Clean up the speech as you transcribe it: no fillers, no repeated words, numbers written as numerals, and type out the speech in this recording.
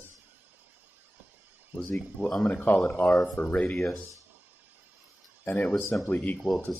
was equal, I'm going to call it R for radius, and it was simply equal to